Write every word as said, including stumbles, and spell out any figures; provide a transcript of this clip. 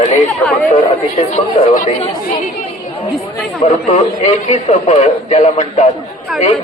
तर अतिशय सुंदर होते, परंतु एकीच बळ ज्याला म्हणतात एक.